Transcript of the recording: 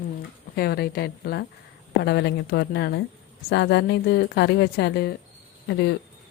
Favourite ആയിട്ടുള്ള പടവലങ്ങ തോരനാണ്. സാധാരണ ഇത് കറി വെച്ചാൽ ഒരു